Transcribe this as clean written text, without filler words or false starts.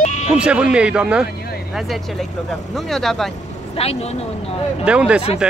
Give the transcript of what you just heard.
Cum se vând miei, doamnă? La 10 lei kilogram. Nu mi-o da bani. Stai, nu, nu, nu. De unde sunteți?